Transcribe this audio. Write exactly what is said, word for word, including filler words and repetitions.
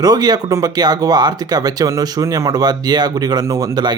ರೋಗಿಯ ಕುಟುಂಬಕ್ಕೆ ಆಗುವ ಆರ್ಥಿಕ ವೆಚ್ಚವನ್ನು ಶೂನ್ಯ ಮಾಡುವ ಧ್ಯೇಯ ಗುರಿಗಳನ್ನು ಹೊಂದಲಾಗಿದೆ.